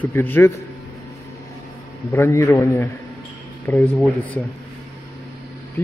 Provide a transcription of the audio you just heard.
Суперджет. Бронирование производится.